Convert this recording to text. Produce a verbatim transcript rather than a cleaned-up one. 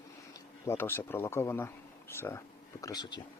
Плата вся пролакована, все по красоті.